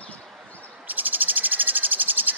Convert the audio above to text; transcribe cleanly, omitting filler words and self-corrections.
(no speech)